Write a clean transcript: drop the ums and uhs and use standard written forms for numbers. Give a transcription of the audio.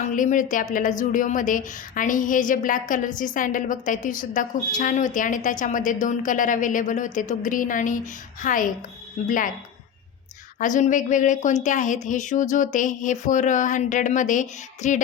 चांगली मिळते आपल्याला झुडिओमध्ये. आणि हे जे ब्लॅक कलरची सँडल बघताय, तीसुद्धा खूप छान होती आणि त्याच्यामध्ये दोन कलर अवेलेबल होते, तो ग्रीन आणि हा एक ब्लॅक. अजून वेगवेगळे कोणते आहेत. हे शूज होते, हे 400मध्ये 3.